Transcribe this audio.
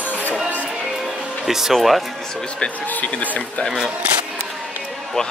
It's so what? It's so expensive chic at the same time, you know.